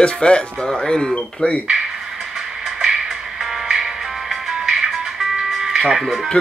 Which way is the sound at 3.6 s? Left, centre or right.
Centre.